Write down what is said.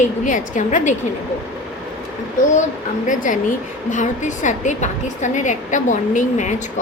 এইগুলি আজকে আমরা দেখে নেব। তো আমরা জানি ভারতের সাথে পাকিস্তানের একটা বন্ডিং ম্যাচ।